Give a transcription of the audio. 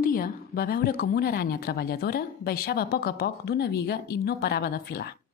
Un dia va veure com una aranya treballadora baixava a poc a poc d'una biga i no parava de filar.